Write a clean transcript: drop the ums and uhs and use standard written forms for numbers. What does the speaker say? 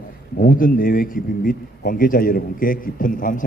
모든 내외 귀빈 및 관계자 여러분께 깊은 감사.